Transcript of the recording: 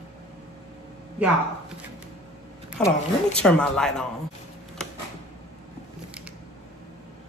Y'all, hold on, let me turn my light on.